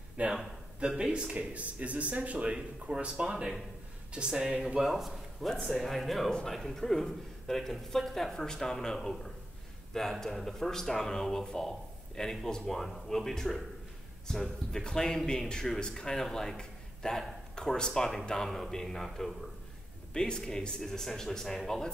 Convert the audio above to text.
Now, the base case is essentially corresponding to saying, well, let's say I know, I can prove that I can flick that first domino over, that the first domino will fall, n equals 1 will be true. So the claim being true is kind of like that corresponding domino being knocked over. The base case is essentially saying, well, let's